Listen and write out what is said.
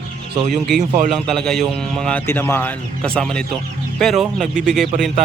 So yung game fowl lang talaga yung mga tinamaan kasama nito. Pero nagbibigay pa rin tayo.